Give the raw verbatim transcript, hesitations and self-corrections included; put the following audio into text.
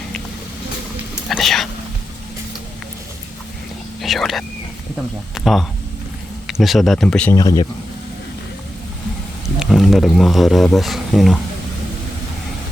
Ano siya? Ano siya ulit? Kita mo siya? Ah. Doon sa dating pwesto niya kay Jeff. Ang dalag mga Harabas. Yun o.